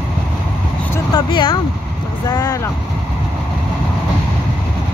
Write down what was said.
شفتوا الطبيعة غزاله.